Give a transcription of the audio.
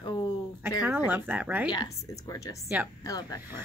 Oh, I kind of love that, right? Yes, it's gorgeous. Yep. I love that color.